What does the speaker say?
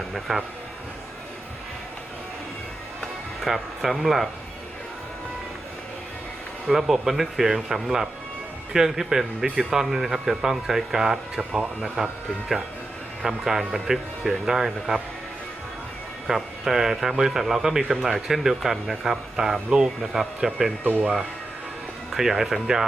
นะครับ ครับสำหรับ ระบบบันทึกเสียงสำหรับเครื่องที่เป็นดิจิตอลนี่นะครับ จะต้องใช้การ์ดเฉพาะนะครับ ถึงจะ ทำการบันทึกเสียงได้นะครับ ครับแต่ทางบริษัทเราก็มีจำหน่ายเช่นเดียวกันนะครับ ตามรูปนะครับจะเป็นตัว ขยายสัญญา